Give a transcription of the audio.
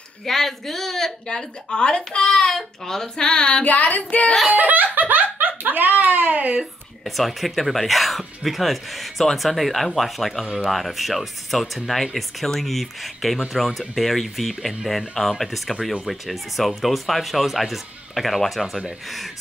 God is good. God is good all the time. All the time. God is good. Yes. So I kicked everybody out because, so on Sunday I watched like a lot of shows. So tonight is Killing Eve, Game of Thrones, Barry, Veep, and then A Discovery of Witches. So those 5 shows, I gotta watch it on Sunday.